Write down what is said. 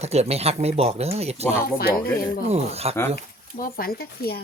ถ้าเกิดไม่ฮักไม่บอกเด้อ FC บ่ฮักบ่บอกเด้อ คักอยู่ บ่ฝันจักเที่ย